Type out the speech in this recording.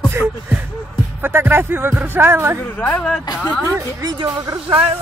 Фотографии выгружала. Выгружала, да. Видео выгружала.